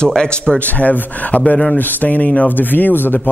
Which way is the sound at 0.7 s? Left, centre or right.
Left.